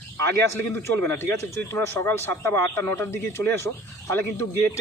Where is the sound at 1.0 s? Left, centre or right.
Left.